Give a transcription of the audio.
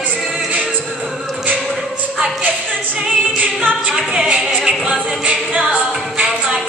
I guess the change in my pocket wasn't enough. I'm like.